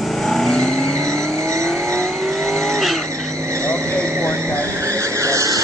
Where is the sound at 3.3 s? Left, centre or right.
Right.